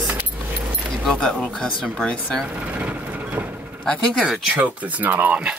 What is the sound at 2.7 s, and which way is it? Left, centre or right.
Vehicle, right.